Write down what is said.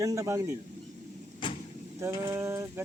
प्रचंड मागणी तर.